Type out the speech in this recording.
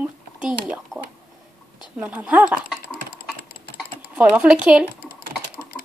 Mot de akkurat. Men han her er får i hvert fall et kill.